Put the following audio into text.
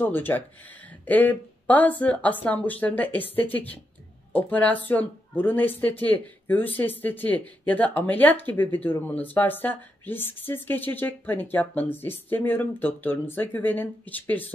Olacak. Bazı aslan burçlarında estetik, operasyon, burun estetiği, göğüs estetiği ya da ameliyat gibi bir durumunuz varsa risksiz geçecek. Panik yapmanızı istemiyorum. Doktorunuza güvenin. Hiçbir